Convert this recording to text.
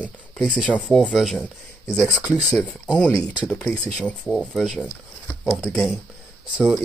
PlayStation 4 version is exclusive only to the PlayStation 4 version of the game. So.